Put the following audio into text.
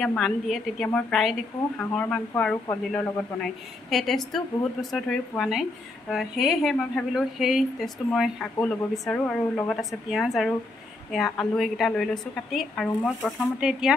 মান দিয়ে, তেতিয়া মই প্ৰায় দেখোঁ হাঁহৰ মাংস আৰু কলডিলৰ লগত বনায়। সেই টেষ্টটো বহুত বছৰ ধৰি পোৱা নাই, সেয়েহে মই ভাবিলোঁ সেই টেষ্টটো মই আকৌ ল'ব বিচাৰোঁ। আৰু লগত আছে পিঁয়াজ আৰু এয়া আলু এইকেইটা লৈ লৈছোঁ কাটি। আৰু মই প্ৰথমতে এতিয়া।